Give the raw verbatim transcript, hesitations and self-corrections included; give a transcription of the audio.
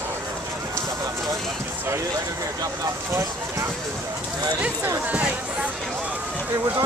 Drop it off twice. Right over here, drop it off twice. It's so nice. Hey, where's